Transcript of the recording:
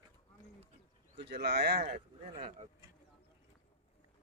कुछ जलाया है थोड़े ना।